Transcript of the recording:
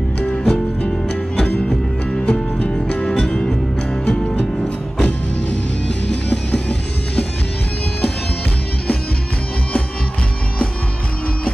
(no speech)